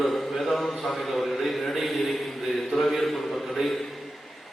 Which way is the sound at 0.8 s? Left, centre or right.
Centre.